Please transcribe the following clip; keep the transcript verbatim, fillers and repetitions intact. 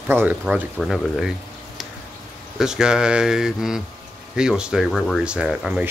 Probably a project for another day. This guy, hmm, he'll stay right where he's at. I may